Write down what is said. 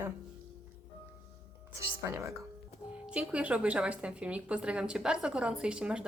Coś wspaniałego. Dziękuję, że obejrzałaś ten filmik. Pozdrawiam Cię bardzo gorąco. Jeśli masz do